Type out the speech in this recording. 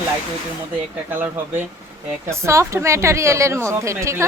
Light ওয়েটের মধ্যে একটা কালার হবে, একটা সফট ম্যাটেরিয়ালের মধ্যে, ঠিক।